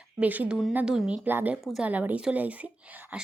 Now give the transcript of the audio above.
বেশি দূর না, 2 মিনিট লাগে, পূজাওয়ালা বাড়ি চলে আইছি। আর।